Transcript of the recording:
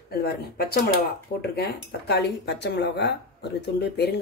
அது பாருங்க, பச்சை மிளகா போட்டிருக்கேன், தக்காளி, பச்சை மிளகா, ஒரு துண்டு.